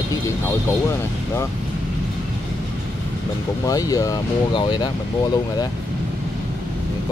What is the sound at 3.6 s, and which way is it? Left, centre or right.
Speech, centre.